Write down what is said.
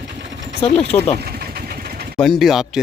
సర్లే చూద్దాం. బండి ఆఫ్.